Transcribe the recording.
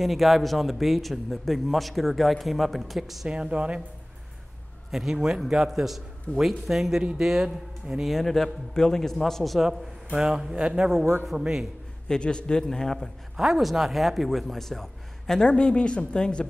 Skinny guy was on the beach, and the big muscular guy came up and kicked sand on him. And he went and got this weight thing that he did, and he ended up building his muscles up. Well, that never worked for me. It just didn't happen. I was not happy with myself. And there may be some things